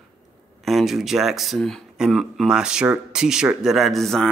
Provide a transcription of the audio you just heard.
Andrew Jackson, and my shirt, t-shirt that I designed.